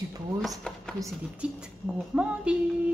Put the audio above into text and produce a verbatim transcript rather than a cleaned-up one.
Suppose que c'est des petites gourmandises.